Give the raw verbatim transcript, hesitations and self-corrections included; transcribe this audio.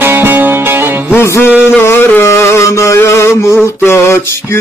Kuzular anaya muhtaç.